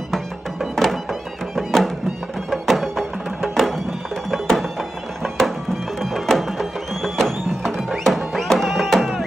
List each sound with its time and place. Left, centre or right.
0.1 s music: centre
5.9 s music: centre